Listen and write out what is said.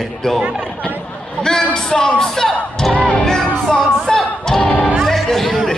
โด หนึ่งสองสามหนึ่งสองสาม Take the hill.